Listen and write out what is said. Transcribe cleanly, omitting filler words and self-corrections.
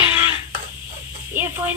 Ihr.